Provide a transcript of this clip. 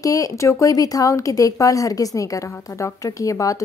कि जो कोई भी था उनकी देखभाल हरगिज़ नहीं कर रहा था। डॉक्टर की ये बात।